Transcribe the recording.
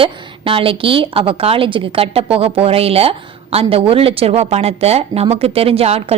நாளைக்கு அவ காலேஜுக்கு கட்ட போக போறையில அந்த 1 லட்ச ரூபா பணத்தை நமக்கு தெரிஞ்ச ஆட்கள்.